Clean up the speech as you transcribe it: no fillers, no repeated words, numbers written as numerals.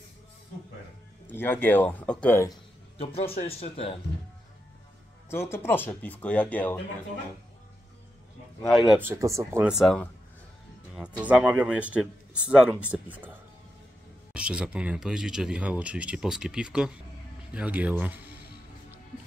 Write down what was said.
Super. Jagiełło, okej. To proszę jeszcze ten. To proszę piwko Jagiełło. Najlepsze, to co polecamy. No to zamawiamy jeszcze zarąbiste piwko. Jeszcze zapomniałem powiedzieć, że wjechało oczywiście polskie piwko. Jagiełło.